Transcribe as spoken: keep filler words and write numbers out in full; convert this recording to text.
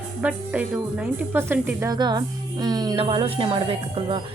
But ಇದು ninety percent ಇದ್ದಾಗ ನಾವು ಆಲೋಚನೆ ಮಾಡಬೇಕಲ್ವ?